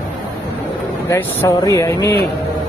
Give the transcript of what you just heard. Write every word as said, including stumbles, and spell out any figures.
Guys, sorry ya, ini.